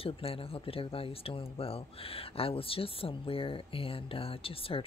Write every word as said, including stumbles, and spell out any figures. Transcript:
YouTube land, I hope that everybody is doing well. I was just somewhere and uh, just heard.